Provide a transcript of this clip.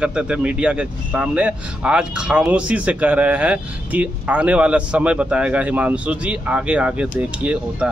करते थे मीडिया के सामने, आज खामोशी से कह रहे हैं कि आने वाला समय बताएगा हिमांशु जी, आगे आगे देखिए होता।